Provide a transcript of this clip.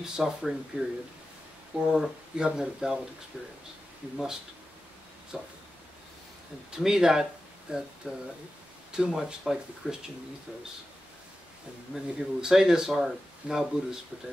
Suffering, period, or you haven't had a valid experience. You must suffer. And to me, that too much like the Christian ethos. And many people who say this are now Buddhists, but they